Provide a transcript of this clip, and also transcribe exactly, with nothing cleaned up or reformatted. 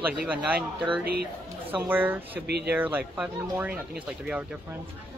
Like leave at nine thirty somewhere. Should be there like five in the morning. I think it's like three hour difference.